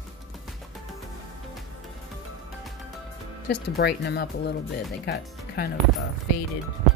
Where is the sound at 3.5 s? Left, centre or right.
Left.